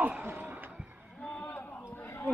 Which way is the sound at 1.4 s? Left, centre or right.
Left.